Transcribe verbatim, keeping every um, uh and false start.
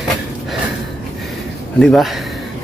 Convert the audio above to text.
Di ba?